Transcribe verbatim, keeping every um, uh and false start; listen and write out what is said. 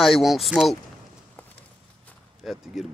I won't smoke. Have to get a